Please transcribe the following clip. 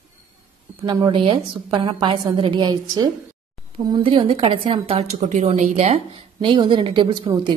இப்போ நம்மளுடைய சூப்பரான பாயசம் வந்து ரெடி ஆயிடுச்சு. இப்போ முந்திரி வந்து கடைசியாக நம்ம தாளிச்சு கொட்டிடுவோம் நெய்யில். நெய் வந்து 2 டேபிள் ஸ்பூன் ஊற்றி.